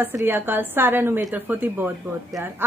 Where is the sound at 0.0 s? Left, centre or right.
Right.